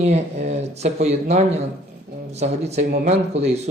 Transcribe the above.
Це поєднання, взагалі цей момент, коли Ісус